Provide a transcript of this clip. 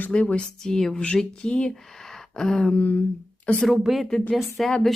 Можливості в житті зробити для себе.